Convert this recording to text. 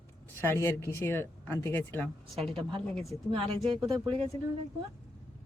শাড়ি আর কি, সে আনতে গেছিলাম, শাড়িটা ভালো লেগেছে। তুমি আরেক জায়গায় কোথায় পড়ে গেছিলে কাকিমা?